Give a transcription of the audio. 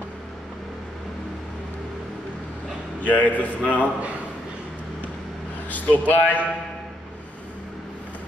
Я это знал. Ступай.